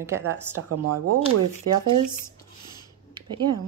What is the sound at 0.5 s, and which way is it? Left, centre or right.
Speech, right.